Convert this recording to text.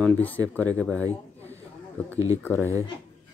जौन भी सेव करे के बा है तो क्लिक करे है।